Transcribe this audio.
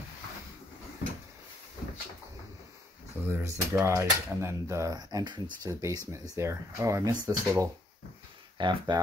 So there's the garage, and then the entrance to the basement is there. Oh, I missed this little half bath.